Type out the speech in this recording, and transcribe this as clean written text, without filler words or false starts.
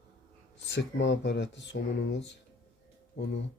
Sıkma aparatı somunumuz. Onu.